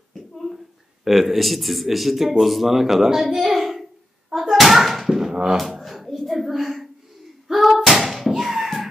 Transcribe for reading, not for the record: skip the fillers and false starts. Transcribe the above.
Evet, eşitiz. Eşitlik bozulana kadar. Hadi. Atama. Ah. İşte bu. Hop.